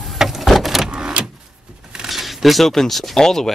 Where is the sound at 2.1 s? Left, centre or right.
Centre.